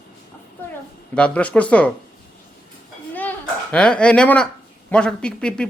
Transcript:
দাঁত ব্রাশ করছো? হ্যাঁ, এই নেবো না মশা, pick pick pick.